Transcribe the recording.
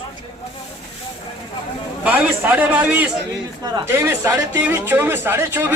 22, 22.5, 23, 23.5, 24, 24.5.